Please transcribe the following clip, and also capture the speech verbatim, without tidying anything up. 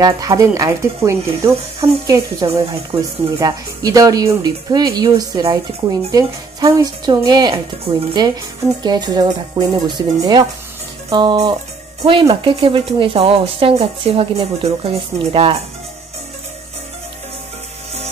다른 알트코인들도 함께 조정을 받고 있습니다. 이더리움, 리플, 이오스, 라이트코인 등 상위 시총의 알트코인들 함께 조정을 받고 있는 모습인데요. 어, 코인 마켓캡을 통해서 시장 가치 확인해 보도록 하겠습니다.